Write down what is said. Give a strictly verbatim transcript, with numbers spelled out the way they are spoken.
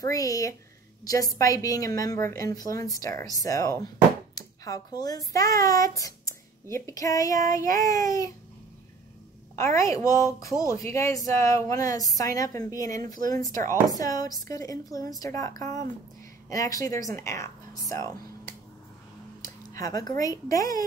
Free just by being a member of Influenster. So how cool is that? Yippee-ki-yay! All right, well, cool. If you guys uh, want to sign up and be an Influenster also, just go to influenster dot com. And actually, there's an app. So have a great day.